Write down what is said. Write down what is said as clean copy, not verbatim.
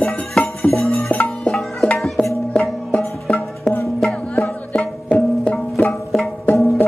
(no speech)